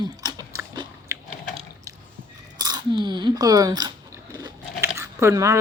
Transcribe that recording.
เพลิน เพลินมาก